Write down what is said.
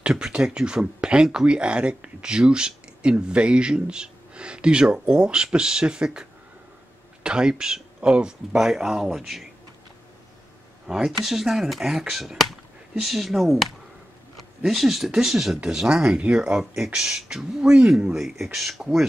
To protect you from pancreatic juice invasions. These are all specific types of biology. All right, this is not an accident. This is a design here of extremely exquisite.